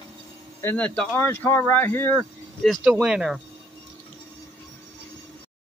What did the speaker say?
And that the orange car right here is the winner.